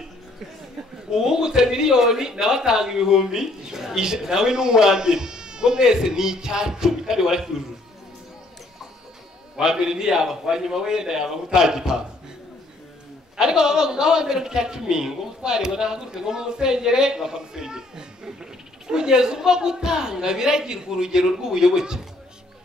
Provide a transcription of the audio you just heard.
Uwungutse miliyoni nawe atanga 100,000, nawe ni uwa mbere. Ubwo mwese ni icya 10 kandi waracyujuje. Uwa mbere ntiyaba, uwa nyuma wenda yaba utagitanze. Ariko baba ngo ngaho wa mbere mu cya 10, ngo umutware ngo nahaguruke, ngo mumusengere, bakamusengera. Kugeza ubwo gutanga biragirwa urugero rw'ubuyoboke.